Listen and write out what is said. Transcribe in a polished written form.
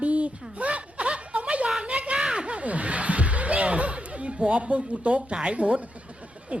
บี้ค่ะ เอามาหยอกแน่ค่ะ อีปอบมึงกูตกใจหมด